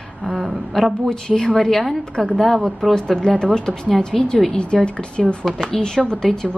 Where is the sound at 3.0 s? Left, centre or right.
Centre.